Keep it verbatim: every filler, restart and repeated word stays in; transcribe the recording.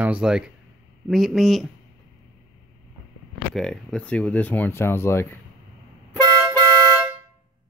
Sounds like meet meet. Okay, let's see what this horn sounds like.